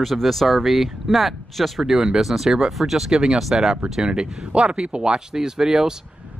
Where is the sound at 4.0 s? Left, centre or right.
Right.